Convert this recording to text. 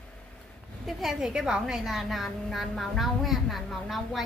Tiếp theo thì cái bộ này là nền màu nâu ha, nền màu nâu qua.